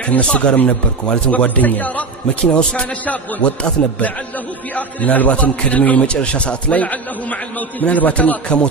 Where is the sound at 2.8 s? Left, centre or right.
Left.